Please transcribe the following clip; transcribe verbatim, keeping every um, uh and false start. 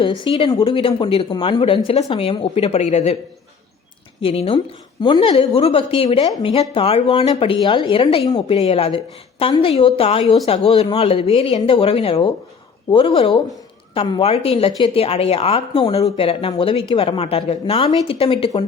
சீடன் குருவிடம் கொண்டிருக்கும் அன்புடன் சில சமயம் ஒப்பிடப்படுகிறது. எனினும் முன்னது குரு பக்தியை விட மிக தாழ்வான படியால் இரண்டையும் ஒப்பிட இயலாது. தந்தையோ தாயோ சகோதரனோ அல்லது வேறு எந்த உறவினரோ ஒருவரோ தம் வாழ்க்கையின் லட்சியத்தை அடைய ஆத்ம உணர்வு பெற நம் உதவிக்கு வரமாட்டார்கள். நாமே திட்டமிட்டு கொண்டு.